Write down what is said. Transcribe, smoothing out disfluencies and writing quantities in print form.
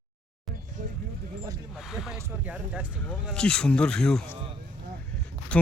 কি সুন্দর ভিউ।